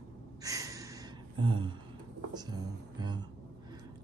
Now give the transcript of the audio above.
So, yeah.